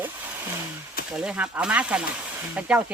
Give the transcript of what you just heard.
ก็เลยหับเอามาซะน่ะพระเจ้า